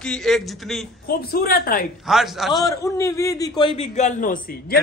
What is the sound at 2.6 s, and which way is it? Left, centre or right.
A man's voice, centre.